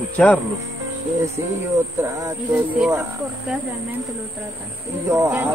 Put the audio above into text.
Escucharlo. Pues sí, yo trato, Y decirle por qué realmente lo trata así. Yo.